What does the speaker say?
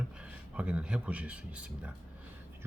확인을 해 보실 수 있습니다.